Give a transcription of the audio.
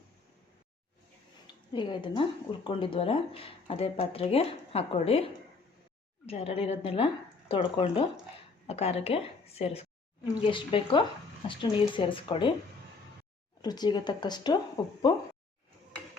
ಈಗ ಇದನ್ನು ಹುರ್ಕೊಂಡಿದ್ವಲ್ಲ, ಅದೇ ಪಾತ್ರೆಗೆ ಹಾಕ್ಕೊಳ್ಳಿ. ಜಾರಲ್ಲಿರೋದನ್ನೆಲ್ಲ ತೊಳ್ಕೊಂಡು ಆ ಖಾರಕ್ಕೆ ಸೇರಿಸ್. ನಿಮ್ಗೆ ಎಷ್ಟು ಬೇಕೋ ಅಷ್ಟು ನೀರು ಸೇರಿಸ್ಕೊಳ್ಳಿ. ರುಚಿಗೆ ತಕ್ಕಷ್ಟು ಉಪ್ಪು.